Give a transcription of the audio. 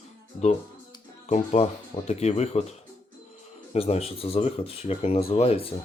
До компа отакий выход. Не знаю, що це за выход, як він називається.